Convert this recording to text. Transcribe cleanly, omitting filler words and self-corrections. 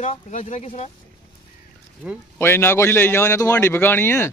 گاجراں کس طرح؟ اوئے اینا کچھ لئی جانا، توں ہانڈی پکانی اے۔